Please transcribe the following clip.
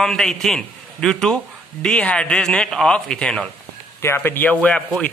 From the ethene due to dehydrogenate of ethanol. तो यहाँ पे दिया हुआ है आपको।